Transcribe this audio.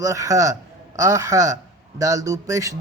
হা, আহা, দাল দু পেশ।